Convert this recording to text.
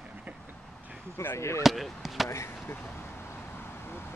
Not yet.